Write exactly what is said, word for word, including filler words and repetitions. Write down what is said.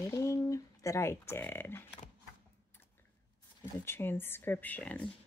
Reading that I did, the transcription.